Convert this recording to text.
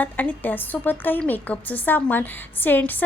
आणि त्याचसोबत काही मेकअपचं सामान, सेंट्स.